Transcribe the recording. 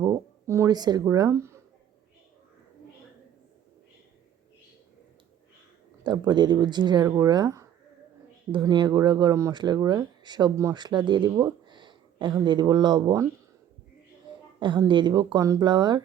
মরিচের গুঁড়া, তারপর দিয়ে দিব জিরার গুঁড়া, ধনিয়া গুঁড়া, গরম মশলার গুঁড়া, সব মশলা দিয়ে দিব। এখন দিয়ে দিব লবণ, এখন দিয়ে দিব কর্নফ্লাওয়ার।